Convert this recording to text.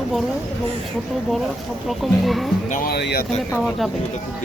বড় এবং ছোট বড় সব রকম গরু এখানে পাওয়া যাবে।